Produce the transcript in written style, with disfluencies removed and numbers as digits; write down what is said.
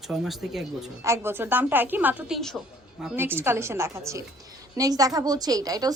6 মাস থেকে 1 বছর। 1 বছর। দামটা একই, মাত্র 300। নেক্সট মাত্র 300। কালেকশন দেখাচ্ছি। নেক্সট দেখাবো হচ্ছে এইটা, এটাও।